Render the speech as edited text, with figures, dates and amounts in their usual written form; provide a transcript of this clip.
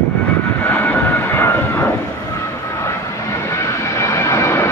(no speech)